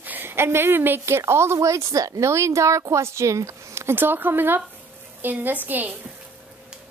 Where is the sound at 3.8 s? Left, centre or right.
Right.